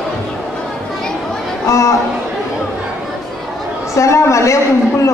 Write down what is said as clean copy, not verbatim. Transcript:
Salam alaikum.